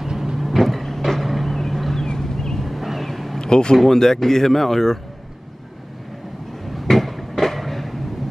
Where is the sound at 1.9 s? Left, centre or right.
Centre.